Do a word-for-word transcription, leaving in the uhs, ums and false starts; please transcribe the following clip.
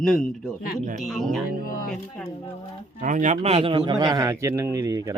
หนึ่งโดดมันตีไง เอายับมาซะมันกันว่าหาเจ็ดหนึ่งดีๆก็ได้